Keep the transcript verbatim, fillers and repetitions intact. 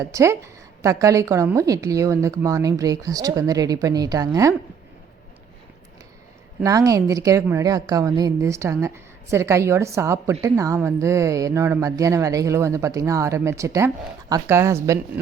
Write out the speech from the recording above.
தக்காளி குழம்பும் இட்லியும் வந்து மார்னிங் பிரேக்ஃபாஸ்ட்டுக்கு வந்து ரெடி பண்ணிட்டாங்க. நாங்கள் எந்திரிக்கிறதுக்கு முன்னாடி அக்கா வந்து எந்திரிச்சிட்டாங்க. சரி, கையோடு சாப்பிட்டு நான் வந்து என்னோடய மத்தியான வேலைகளும் வந்து பார்த்திங்கன்னா ஆரம்பிச்சிட்டேன். அக்கா, ஹஸ்பண்ட்.